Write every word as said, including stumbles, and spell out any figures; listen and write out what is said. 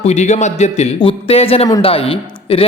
പുരികമധ്യത്തിൽ ഉത്തേജനമുണ്ടായി.